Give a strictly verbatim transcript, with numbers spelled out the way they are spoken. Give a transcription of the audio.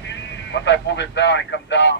Once I pull this down, it comes out.